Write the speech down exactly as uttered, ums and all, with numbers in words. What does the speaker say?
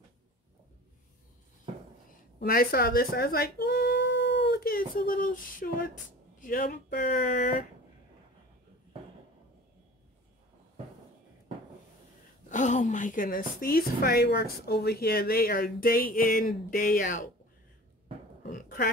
When I saw this, I was like, oh, look at it, it's a little short jumper. Oh my goodness, these fireworks over here, they are day in, day out. From crack.